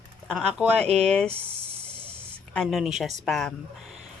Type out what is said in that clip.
Ang ako is ano ni siya, Spam.